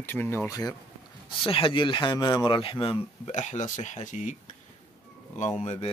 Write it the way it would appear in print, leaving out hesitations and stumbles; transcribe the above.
نتمناو الخير. الصحة ديال الحمام، راه الحمام بأحلى صحته، اللهم بارك.